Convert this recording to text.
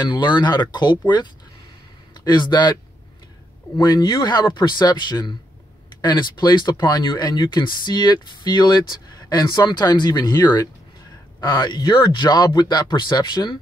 And learn how to cope with is that when you have a perception and it's placed upon you and you can see it, feel it, and sometimes even hear it, your job with that perception.